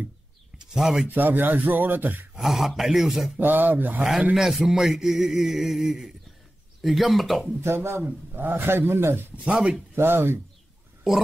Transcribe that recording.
صافي. صافي، على الجوع ولا طش. حق عليه وصافي. صافي حق. على الناس هما يقمطوا. تماما، خايف من الناس. صافي. صافي.